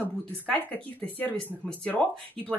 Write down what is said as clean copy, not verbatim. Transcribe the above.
Будут искать каких-то сервисных мастеров и платить.